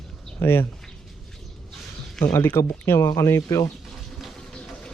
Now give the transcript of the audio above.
Ayan. Ang alikabok niya mga kanoypi oh.